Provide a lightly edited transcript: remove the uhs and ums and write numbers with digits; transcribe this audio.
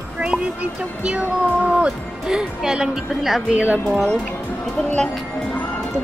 This is so cute! Kaya lang di pa sila available. Ito na lang.